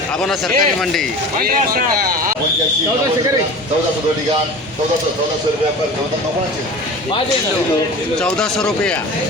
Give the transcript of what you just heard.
अभोणा सरकारी मंडी. 85, 1400 दोन्ही गान, 1400, 1400 रुपये पर 14 कोणाचे? 1400 रुपया.